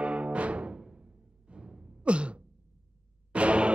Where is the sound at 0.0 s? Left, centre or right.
Right.